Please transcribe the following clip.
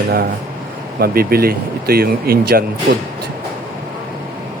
Na mabibili. Ito yung Indian food.